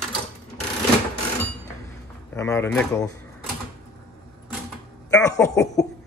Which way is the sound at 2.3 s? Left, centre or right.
Centre.